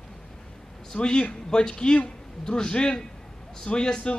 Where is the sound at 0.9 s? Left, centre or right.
Left.